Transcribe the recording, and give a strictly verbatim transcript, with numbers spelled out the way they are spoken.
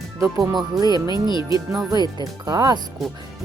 Допомогли мені відновити казку.